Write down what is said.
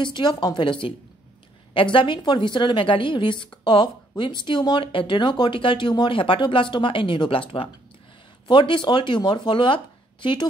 History of omphalocele. Examine for visceromegaly, risk of Wilms tumor, adrenocortical tumor, hepatoblastoma and neuroblastoma. For this all tumor, follow up 3 to